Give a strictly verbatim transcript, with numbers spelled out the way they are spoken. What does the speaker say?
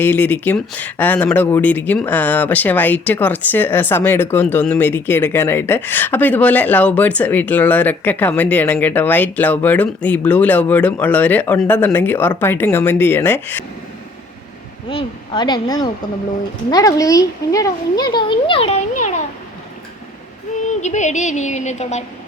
കയ്യിലിരിക്കും, ആ, നമ്മുടെ കൂടെ ഇരിക്കും. ആ, പക്ഷേ വൈറ്റ് കുറച്ച് സമയം എടുക്കുമെന്ന് തോന്നുന്നു മെരുക്കി എടുക്കാനായിട്ട്. അപ്പോൾ ഇതുപോലെ ലവ് ബേർഡ്സ് വീട്ടിലുള്ളവരൊക്കെ കമൻറ്റ് ചെയ്യണം കേട്ടോ. വൈറ്റ് ലവ് ബേർഡും ഈ ബ്ലൂ ലവ് ബേർഡും ഉള്ളവർ ഉണ്ടെന്നുണ്ടെങ്കിൽ ഉറപ്പായിട്ടും കമൻറ്റ് ചെയ്യണേ. ഉം, അവിടെ എന്നെ നോക്കുന്നു ബ്ലൂയി. എന്നാടാ ബ്ലൂയി? എന്നാടാ, എന്നാടാ, എന്നാടാ, എന്നാടാ? ഉം, എനിക്ക് പേടിയാ ഇനി പിന്നെ തൊടാൻ.